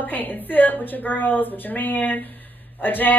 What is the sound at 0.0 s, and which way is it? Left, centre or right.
A woman's voice, left.